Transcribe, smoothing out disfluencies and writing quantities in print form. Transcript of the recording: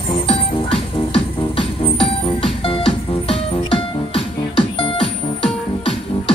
(no speech)